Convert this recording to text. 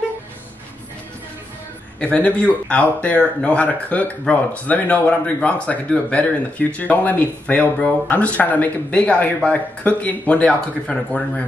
If any of you out there know how to cook, bro, just let me know what I'm doing wrong so I can do it better in the future. Don't let me fail, bro. I'm just trying to make it big out here by cooking. One day I'll cook in front of Gordon Ramsay.